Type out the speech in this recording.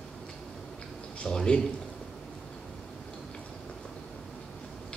Solid.